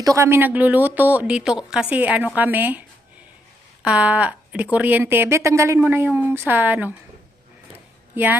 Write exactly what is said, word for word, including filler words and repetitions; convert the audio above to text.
Dito kami nagluluto. Dito kasi ano kami, ah, di kuryente. Be, tanggalin mo na yung sa ano. Yan.